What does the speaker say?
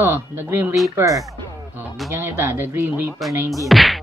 Oh, The Grim Reaper. Oh, bigyan kita, The Grim Reaper na hindi.